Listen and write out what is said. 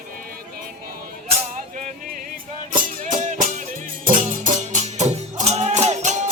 આજની ઘડીએ.